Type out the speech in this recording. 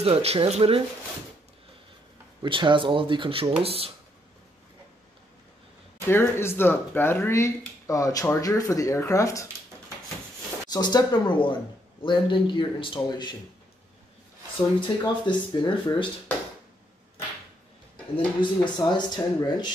The transmitter, which has all of the controls. Here is the battery charger for the aircraft. So step number one, landing gear installation. So you take off this spinner first, and then using a size 10 wrench,